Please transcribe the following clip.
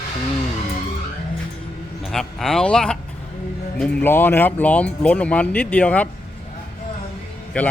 นะครับ เอาละ มุมล้อนะครับล้อมล้นออกมานิดเดียวครับ